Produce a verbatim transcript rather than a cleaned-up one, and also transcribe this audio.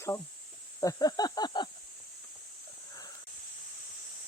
참.